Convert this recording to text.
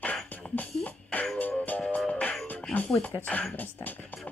A płytkę trzeba wybrać, tak.